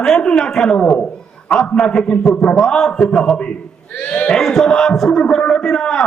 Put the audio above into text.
না কেন, আপনাকে কিন্তু জবাব দিতে হবে। এই জবাব শুধু গৌরনদী না।